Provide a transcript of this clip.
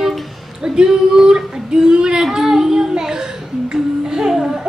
A doon, a doon, a doon.